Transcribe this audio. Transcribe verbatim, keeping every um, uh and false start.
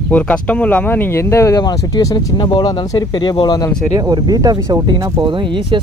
ஒரு கஷ்டமும் இல்லாமல் நீங்கள் எந்த விதமான சுச்சுவேஷனும் சின்ன பவுலாக இருந்தாலும் சரி பெரிய பவுலாக இருந்தாலும் சரி ஒரு பீட்டா ஃபிஷ்ஷை விட்டிங்கன்னா போதும், ஈஸியாக.